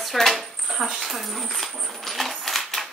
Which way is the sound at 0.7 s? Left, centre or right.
Centre.